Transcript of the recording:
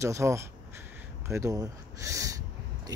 져서 그래도.